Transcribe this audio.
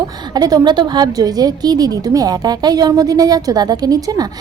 আরে তোমরা তো ভাবছোই যে কি দিদি তুমি একা একাই জন্মদিনে যাচ্ছ, দাদাকে নিচ্ছ না?